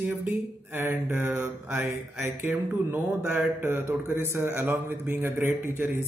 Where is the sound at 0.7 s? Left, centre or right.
Right.